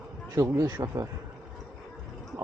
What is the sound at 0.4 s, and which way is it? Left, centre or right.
Speech, right.